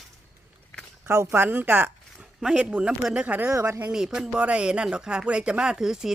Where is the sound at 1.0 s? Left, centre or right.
Right.